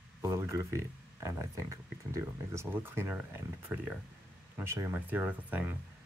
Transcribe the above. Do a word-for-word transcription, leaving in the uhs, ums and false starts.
A little goofy, and I think we can do make this a little cleaner and prettier. I'm gonna show you my theoretical thing.